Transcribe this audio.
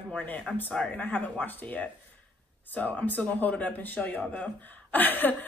Worn it. I'm sorry, and I haven't washed it yet. So I'm still gonna hold it up and show y'all though.